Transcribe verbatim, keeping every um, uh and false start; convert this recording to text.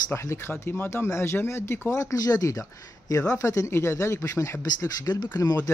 تصلح لك خالتي مدام مع جميع الديكورات الجديدة. اضافه إلى ذلك، باش ما نحبسلكش قلبك، الموديل.